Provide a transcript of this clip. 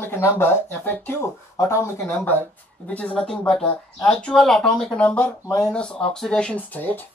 Number, effective atomic number, which is nothing but actual atomic number minus oxidation state.